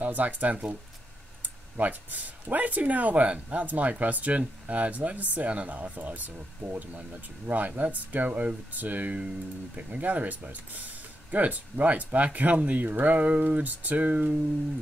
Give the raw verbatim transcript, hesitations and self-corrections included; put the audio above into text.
That was accidental. Right. Where to now then? That's my question. Uh, did I just say? I don't know. I thought I saw a board in my inventory. Right, let's go over to Pikmin Gallery, I suppose. Good. Right, back on the road to